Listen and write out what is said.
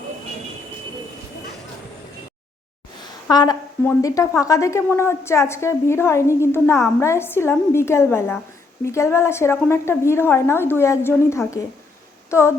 আর মন্দিরটা ফাঁকা দেখে মনে হচ্ছে আজকে ভিড় হয়নি, কিন্তু না, আমরা এসেছিলাম বিকেলবেলা। বিকেলবেলা সেরকম একটা ভিড় হয় না, ওই দু একজনই থাকে। তো।